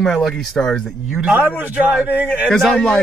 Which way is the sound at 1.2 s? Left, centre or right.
Right.